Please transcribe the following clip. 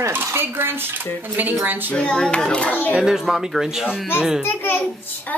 Big Grinch and Mini Grinch. And there's Mommy Grinch. Mr. Grinch.